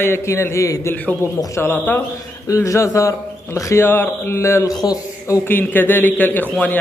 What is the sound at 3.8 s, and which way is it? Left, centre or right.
Speech, left.